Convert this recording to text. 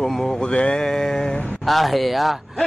Muuqdee. Ahe ah.